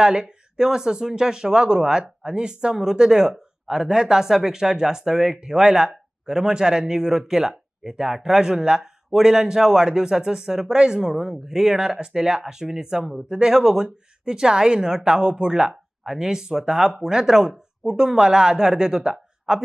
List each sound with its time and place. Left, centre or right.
0.0 s a woman's voice: right